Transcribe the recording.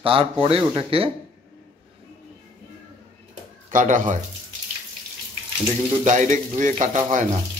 তারপরে ওটাকে কাটা হয়। এটা কিন্তু ডাইরেক্ট ধুয়ে কাটা হয় না।